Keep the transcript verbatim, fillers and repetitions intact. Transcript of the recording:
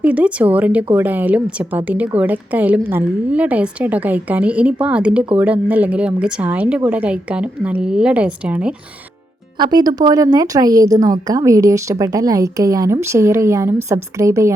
ഇത് ചോറിന്റെ കൂടെ ആയാലും ചപ്പാത്തിന്റെ കൂടെ ഒക്കെ ആയാലും നല്ല ടേസ്റ്റ് കേട്ടോ കഴിക്കാൻ. ഇനിയിപ്പോൾ അതിന്റെ കൂടെ ഒന്നല്ലെങ്കിൽ നമുക്ക് ചായന്റെ കൂടെ കഴിക്കാനും നല്ല ടേസ്റ്റാണ്. അപ്പോൾ ഇതുപോലൊന്ന് ട്രൈ ചെയ്ത് നോക്കാം. വീഡിയോ ഇഷ്ടപ്പെട്ടാൽ ലൈക്ക് ചെയ്യാനും ഷെയർ ചെയ്യാനും സബ്സ്ക്രൈബ് ചെയ്യാനും.